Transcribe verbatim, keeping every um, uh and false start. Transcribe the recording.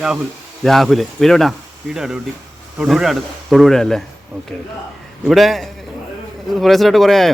രാഹുൽ. രാഹുൽ. വീട് എവിടാ? വീട് അടവട്ടി, തൊടുപുഴ അടുത്ത്. തൊടുപുഴ അല്ലേ? Okay okay. ഇവിടെ സൂപ്പർവൈസറായിട്ട് കുറേ ആയോ?